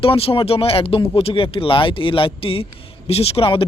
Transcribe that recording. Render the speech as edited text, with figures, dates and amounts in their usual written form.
বর্তমান সময়ের জন্য একদম উপযোগী একটি লাইট। এই লাইটটি বিশেষ করে আমাদের।